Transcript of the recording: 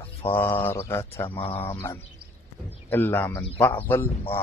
فارغة تماما إلا من بعض الماء.